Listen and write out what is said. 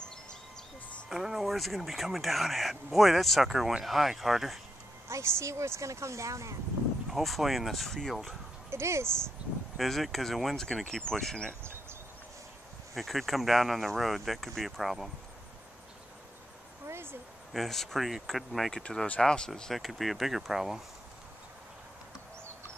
I don't know where it's going to be coming down at. Boy, that sucker went high, Carter. I see where it's going to come down at. Hopefully in this field. It is. Is it? Because the wind's going to keep pushing it. It could come down on the road. That could be a problem. Where is it? It's pretty. It could make it to those houses. That could be a bigger problem.